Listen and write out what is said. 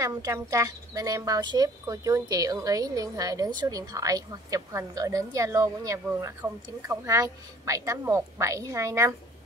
500k, bên em bao ship. Cô chú anh chị ưng ý liên hệ đến số điện thoại hoặc chụp hình gửi đến Zalo của nhà vườn là 0902 781 725.